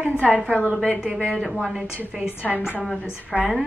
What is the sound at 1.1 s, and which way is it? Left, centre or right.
Speech, centre.